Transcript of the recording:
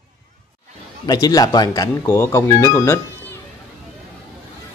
Đây chính là toàn cảnh của công viên nước con nít.